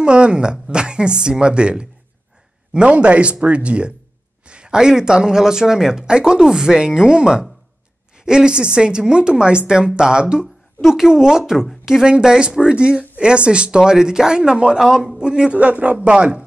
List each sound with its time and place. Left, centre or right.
0.0 s speech: centre